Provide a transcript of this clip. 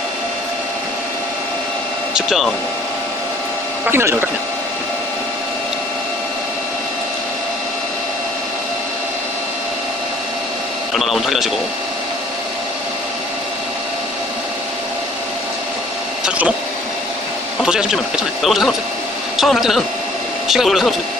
측정. 깎이면 하죠, 깎이면. 얼마 나오는지 확인하시고. 49.5? 한번 더 재야 심심하면 괜찮아요. 여러 번 상관없어요. 처음 할 때는 시간이 오래 걸려서 상관없어요.